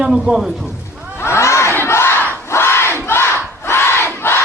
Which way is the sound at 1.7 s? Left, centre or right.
Left.